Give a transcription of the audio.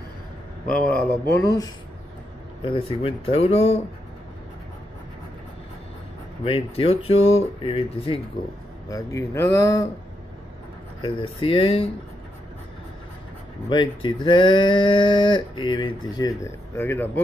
Vamos a los bonus. Es de 50 euros. 28 y 25. Aquí nada. Es de 100. 23 y 27. Aquí tampoco.